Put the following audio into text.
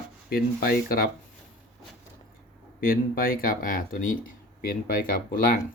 เป็นไปกลับ เป็นไปกับตัวนี้เป็นไปกับบนล่าง